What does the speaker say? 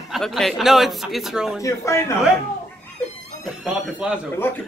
Okay, no, it's rolling. Can't find nothing. Bob DeFlazo.